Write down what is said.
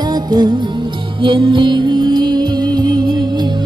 更艳丽。